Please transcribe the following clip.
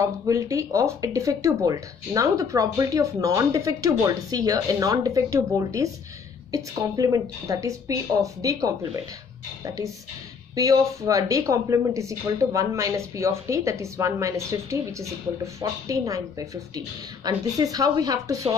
Probability of a defective bolt. Now the probability of non-defective bolt. See here, a non-defective bolt is its complement, that is P of D complement. That is P of D complement is equal to 1 minus P of D, that is 1 minus 50, which is equal to 49 by 50. And this is how we have to solve.